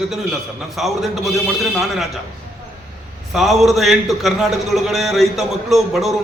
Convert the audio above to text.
ಇಲ್ಲ ಸರ್. ನಾನು 1008 ಮದುವೆ ಮಾಡಿದ್ರೆ ನಾನೇ ರಾಜ. 1008 ಕರ್ನಾಟಕದೊಳಗಡೆ ರೈತ ಮಕ್ಕಳು, ಬಡವರು.